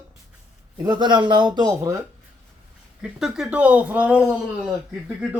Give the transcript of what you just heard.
ഇന്നത്തെ രണ്ടാമത്തെ ഓഫർ കിട്ടു കിട്ടു ഓഫറാണ് നമ്മൾ ഇടുന്നത്. കിട്ടു കിട്ടു.